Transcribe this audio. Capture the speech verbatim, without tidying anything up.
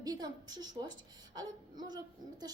Biegam w przyszłość, ale może też.